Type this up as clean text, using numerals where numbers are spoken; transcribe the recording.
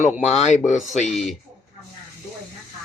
ดอกไม้เบอร์4 ชมความงามด้วยนะคะ